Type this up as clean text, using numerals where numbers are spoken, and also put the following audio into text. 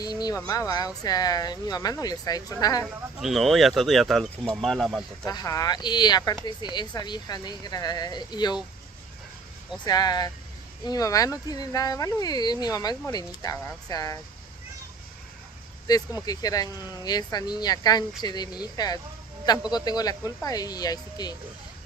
Y mi mamá va, o sea, mi mamá no les ha hecho nada. No, ya está su mamá la maltrató. Ajá, y aparte dice, esa vieja negra, y yo, o sea, mi mamá no tiene nada de malo, y mi mamá es morenita, va, o sea, es como que dijeran, esa niña canche de mi hija, tampoco tengo la culpa, y ahí sí que.